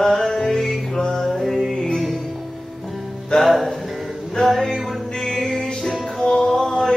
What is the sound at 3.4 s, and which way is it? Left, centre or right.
Music, centre.